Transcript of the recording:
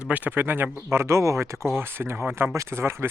Бачите, поєднання бордового і такого синього. Вон там, бачите, зверху десь.